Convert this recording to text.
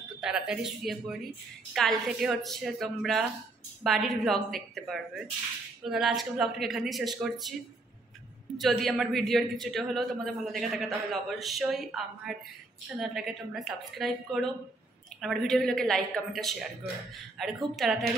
তো তাড়াতাড়ি শুয়ে পড়ি। কাল থেকে হচ্ছে তোমরা বাড়ির ভ্লগ দেখতে পারবে। তো তাহলে আজকে ভ্লগটাকে এখানেই শেষ করছি। যদি আমার ভিডিওর কিছুটা হলেও তোমাদের ভালো লেগে থাকে তাহলে অবশ্যই আমার চ্যানেলটাকে তোমরা সাবস্ক্রাইব করো, আমার ভিডিওগুলোকে লাইক, কমেন্ট আর শেয়ার করো। আর খুব তাড়াতাড়ি।